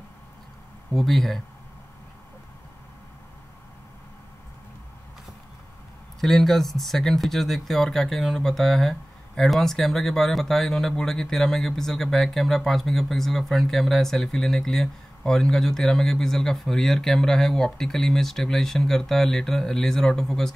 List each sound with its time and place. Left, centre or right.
0.9 s speech: centre
6.2 s speech: centre